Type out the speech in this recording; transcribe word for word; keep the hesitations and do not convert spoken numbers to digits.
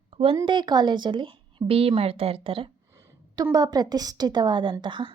ಒಂದೇ ಕಾಲೇಜಲ್ಲಿ B E ಮಾಡ್ತಾ ಇರ್ತಾರೆ. ತುಂಬ ಪ್ರತಿಷ್ಠಿತವಾದಂತಹ.